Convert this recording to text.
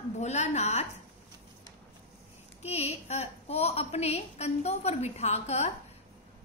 भोलानाथ को अपने कंधों पर बिठाकर।